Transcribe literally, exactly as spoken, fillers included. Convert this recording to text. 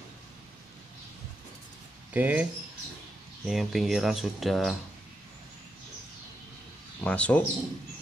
Oke, ini yang pinggiran sudah masuk.